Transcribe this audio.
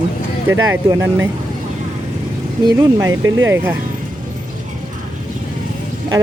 จะได้ตัวนั้นไหม มีรุ่นใหม่ไปเรื่อยค่ะ